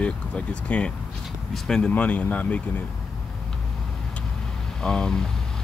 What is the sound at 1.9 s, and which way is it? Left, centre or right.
Speech, centre.